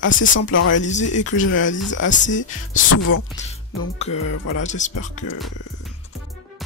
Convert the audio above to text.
Assez simple à réaliser et que je réalise assez souvent. Donc voilà, j'espère que...